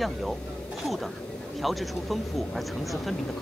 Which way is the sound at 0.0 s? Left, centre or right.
Centre.